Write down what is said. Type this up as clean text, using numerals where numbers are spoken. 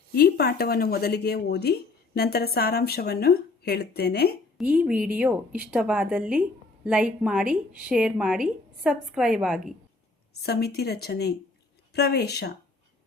ಈ ಪಾಠವನ್ನು ಮೊದಲಿಗೆ ಓದಿ ನಂತರ ಸಾರಾಂಶವನ್ನು ಹೇಳುತ್ತೇನೆ. ಈ ವಿಡಿಯೋ ಇಷ್ಟವಾದಲ್ಲಿ ಲೈಕ್ ಮಾಡಿ, ಶೇರ್ ಮಾಡಿ, ಸಬ್ಸ್ಕ್ರೈಬ್ ಆಗಿ. ಸಮಿತಿ ರಚನೆ. ಪ್ರವೇಶ.